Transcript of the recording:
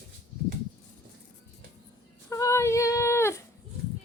Hayır.